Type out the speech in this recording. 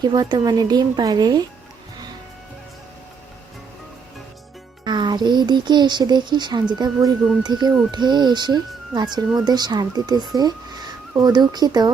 বর্তমানে ডিম পারে। আর এইদিকে এসে দেখি সানজিদা বুড়ি ঘুম থেকে উঠে এসে গাছের মধ্যে সার দিতেছে। ও দুঃখিত।